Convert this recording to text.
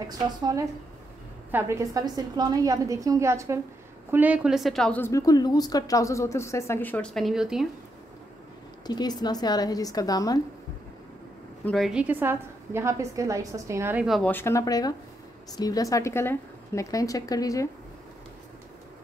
Extra small है। Fabric इसका भी सिल्क लॉन है। ये आपने देखी होंगी आजकल खुले खुले से ट्राउजर्स, बिल्कुल loose cut trousers होते हैं, उससे इस तरह की शर्ट्स पहनी हुई होती हैं। ठीक है, इस तरह से आ रहा है जिसका दामन एम्ब्रॉयडरी के साथ। यहाँ पे इसके लाइट सस्टेन आ रहा है, एक बार वॉश करना पड़ेगा। स्लीवलेस आर्टिकल है। नेकलाइन चेक कर लीजिए।